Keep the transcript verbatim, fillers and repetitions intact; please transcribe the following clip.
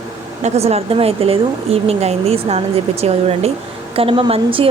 నాకు అసలు అర్థమైతలేదు. ఈవినింగ్ అయింది, స్నానం చేపించి చూడండి కనుమ మంచిగా.